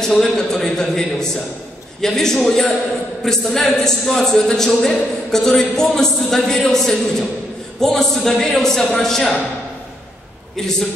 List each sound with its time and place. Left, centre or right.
0.0 s a man's voice: centre